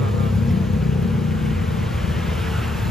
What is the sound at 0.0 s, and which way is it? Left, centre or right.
Vehicle, centre.